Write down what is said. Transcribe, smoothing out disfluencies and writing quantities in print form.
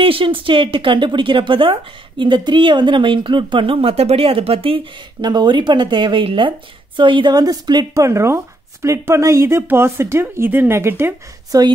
Oxidation state கண்டுபிடிக்கிறப்ப தான் இந்த 3யை வந்து நம்ம இன்க்ளூட் பண்ணோம். மற்றபடி அதை பற்றி நம்ம ஒரி பண்ண தேவையில்லை. ஸோ இதை வந்து ஸ்ப்ளிட் பண்ணுறோம். ஸ்ப்ளிட் பண்ணால் இது பாசிட்டிவ், இது நெகட்டிவ். ஸோ.